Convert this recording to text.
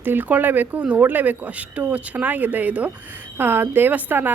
ತಿಳ್ಕೊಳ್ಳೇಬೇಕು, ನೋಡಲೇಬೇಕು, ಅಷ್ಟು ಚೆನ್ನಾಗಿದೆ ಇದು ದೇವಸ್ಥಾನ.